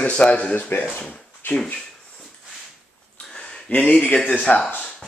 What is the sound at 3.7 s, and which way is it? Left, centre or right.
Speech, left.